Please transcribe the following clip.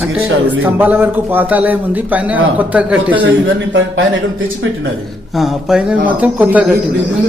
అంటే స్తంభాల వరకు పాతాలయం ఉంది, పైన కొత్తగా కట్టేసి ఇవన్నీ పైన ఎక్కడ తెచ్చిపెట్టినది. పైన మాత్రం కొత్తగా కట్టింది.